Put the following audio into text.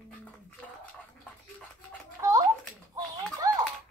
Go, where you go?